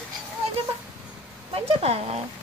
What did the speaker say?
만져봐. 만져봐.